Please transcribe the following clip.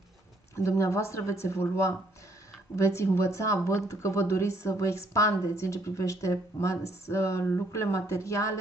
Dumneavoastră veți evolua, veți învăța, văd că vă doriți să vă expandeți în ce privește lucrurile materiale.